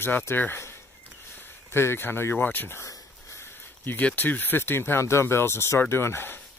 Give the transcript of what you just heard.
Out there, Pig, I know you're watching. You get two 15-pound dumbbells and start doing